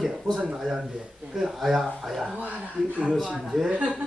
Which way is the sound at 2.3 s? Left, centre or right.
Right.